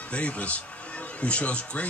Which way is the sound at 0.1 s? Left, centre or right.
Left.